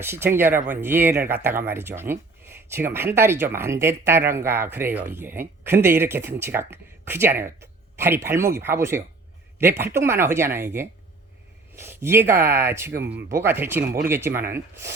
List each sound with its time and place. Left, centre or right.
0.0 s speech: centre